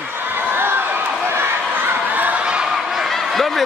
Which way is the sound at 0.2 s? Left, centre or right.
Right.